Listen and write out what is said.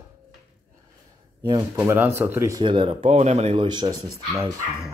Imam pomeranca od 3000 evra. Pa ovo nema ni Louis 16, majke.